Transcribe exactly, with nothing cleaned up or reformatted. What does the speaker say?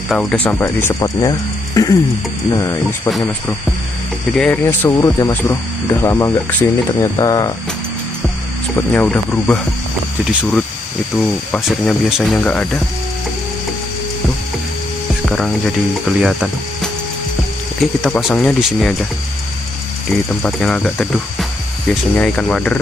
Kita udah sampai di spotnya. Nah, ini spotnya Mas Bro. Jadi airnya surut ya Mas Bro. Udah lama nggak kesini, ternyata spotnya udah berubah jadi surut. Itu pasirnya biasanya nggak ada tuh, sekarang jadi kelihatan. Oke, kita pasangnya di sini aja, di tempat yang agak teduh. Biasanya ikan wader.